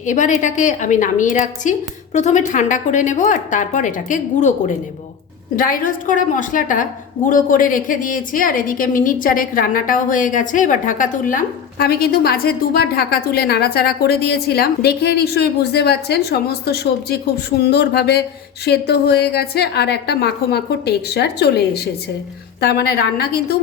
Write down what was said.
এবার এটাকে আমি নামিয়ে রাখছি। প্রথমে ঠান্ডা করে নেব আর তারপর এটাকে গুঁড়ো করে নেব। ড্রাই রোস্ট করা মশলাটা গুঁড়ো করে রেখে দিয়েছি, আর এদিকে মিনিট চারেক রান্নাটাও হয়ে গেছে। এবার ঢাকা তুললাম। আমি কিন্তু মাঝে দুবার ঢাকা তুলে নাড়াচাড়া করে দিয়েছিলাম। দেখে নিশ্চয়ই বুঝতে পারছেন সমস্ত সবজি খুব সুন্দরভাবে সেদ্ধ হয়ে গেছে আর একটা মাখো মাখো টেক্সচার চলে এসেছে। তার মানে রান্না কিন্তু